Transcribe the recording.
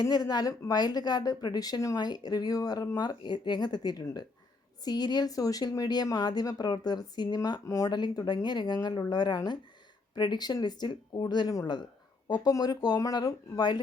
എന്നിരുന്നാലും wild card പ്രെഡിക്ഷനുമായി റിവ്യൂവർമാർ രംഗത്തെത്തിയിട്ടുണ്ട്. Serial, social media, മാധ്യമ പ്രവർത്തകർ, സിനിമ, മോഡലിംഗ് തുടങ്ങിയ രംഗങ്ങളിലുള്ളവരാണ് പ്രെഡിക്ഷൻ ലിസ്റ്റിൽ കൂടുതലുമുള്ളത്. ഒപ്പം ഒരു കോമണറും വൈൽഡ്.